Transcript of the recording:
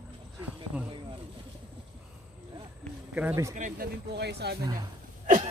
Grabe. Subscribe na din po kayo sa ano niya.